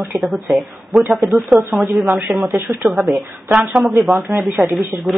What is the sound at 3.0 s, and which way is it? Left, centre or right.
Speech, centre.